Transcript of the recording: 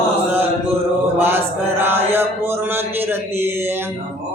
सद्गुरु भास्कराय पूर्णकीर्ती.